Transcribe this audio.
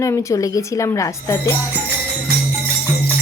আমি চলে গেছিলাম রাস্তাতে।